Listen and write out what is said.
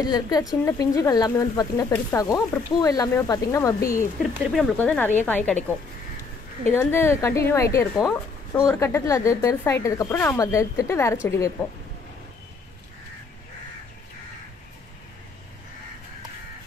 இதில் இருக்கிற சின்ன பிஞ்சுகள் எல்லாமே வந்து பார்த்திங்கன்னா பெருசாகும். அப்புறம் பூ எல்லாமே பார்த்திங்கன்னா அப்படி திருப்பி திருப்பி நம்மளுக்கு வந்து நிறைய காய் கிடைக்கும். இது வந்து கண்டினியூ ஆகிட்டே இருக்கும். அப்புறம் ஒரு கட்டத்தில் அது பெருசாகிட்டதுக்கப்புறம் நாம் அதை எடுத்துகிட்டு வேறு செடி வைப்போம்.